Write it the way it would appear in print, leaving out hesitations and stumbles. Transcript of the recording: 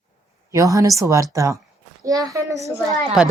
యోహాను సువార్త. యోహాను సువార్త.